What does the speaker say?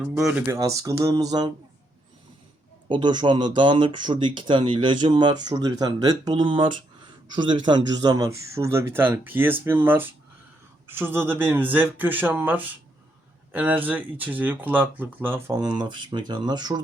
Böyle bir askılığımız var. O da şu anda dağınık. Şurada iki tane ilacım var. Şurada bir tane Red Bull'um var. Şurada bir tane cüzdan var. Şurada bir tane PSP'm var. Şurada da benim zevk köşem var. Enerji içeceği, kulaklıklar falan, fiş mekanlar. Şurada